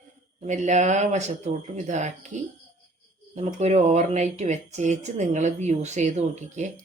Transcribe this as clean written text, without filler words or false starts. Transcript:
എല്ലാ വശത്തോട്ടും ഇതാക്കി നമുക്കൊരു ഓവർനൈറ്റ് വെച്ചേച്ച് നിങ്ങളിത് യൂസ് ചെയ്ത് നോക്കിക്കേ.